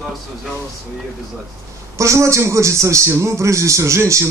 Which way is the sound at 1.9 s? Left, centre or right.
Right.